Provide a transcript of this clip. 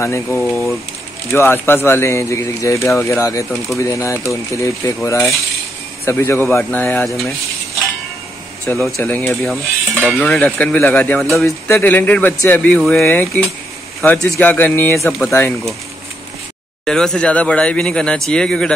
खाने को जो आसपास वाले हैं, जो किसी जय भैया वगैरह आ गए तो उनको भी देना है, तो उनके लिए पैक हो रहा है। सभी जगह बांटना है आज हमें। चलो चलेंगे अभी हम। बबलू ने ढक्कन भी लगा दिया, मतलब इतने टैलेंटेड बच्चे अभी हुए हैं कि हर चीज़ क्या करनी है सब पता है इनको। ज़रूरत से ज़्यादा बड़ाई भी नहीं करना चाहिए क्योंकि।